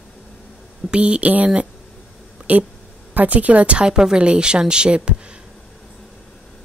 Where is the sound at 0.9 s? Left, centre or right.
Right.